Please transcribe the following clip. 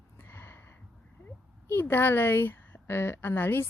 I dalej analiza.